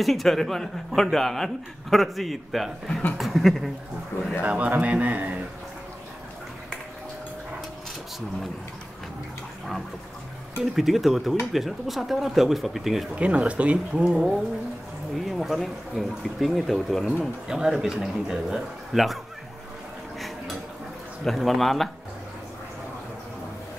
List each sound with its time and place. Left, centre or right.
0.0 s speech: centre
4.4 s speech: right
10.6 s speech: centre
13.1 s speech: right
15.2 s a man's voice: centre
21.2 s speech: centre